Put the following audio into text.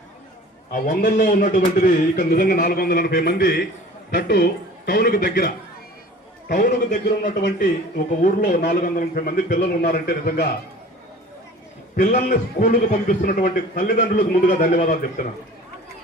ఆ వందల్లో ఉన్నటువంటిది ఇక్కడ నిజంగా 480 మంది, దట్ టౌన్కు దగ్గర ఉన్నటువంటి ఒక ఊర్లో 480 మంది పిల్లలు ఉన్నారంటే నిజంగా పిల్లల్ని స్కూలుకు పంపిస్తున్నటువంటి తల్లిదండ్రులకు ముందుగా ధన్యవాదాలు చెప్తున్నాను.